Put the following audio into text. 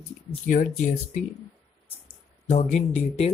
Your GST login detail.